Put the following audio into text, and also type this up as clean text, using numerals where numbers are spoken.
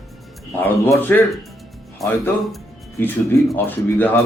ভারতবর্ষের হয়তো কিছুদিন অসুবিধা হবে।